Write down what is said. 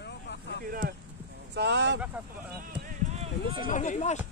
Sám. Nemusíš, máš.